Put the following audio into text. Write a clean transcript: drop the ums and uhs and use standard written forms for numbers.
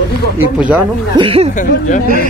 Y pues ya, ¿no? Ya.